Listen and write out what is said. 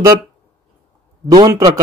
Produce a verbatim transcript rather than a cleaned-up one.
दोन प्रकार.